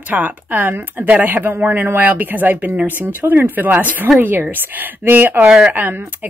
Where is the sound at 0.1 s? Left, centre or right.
Right.